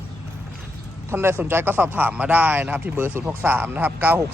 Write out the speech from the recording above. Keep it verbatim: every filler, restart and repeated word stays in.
ท่านใดสนใจก็สอบถามมาได้นะครับ ที่เบอร์ ศูนย์ หก สาม นะครับ เก้า หก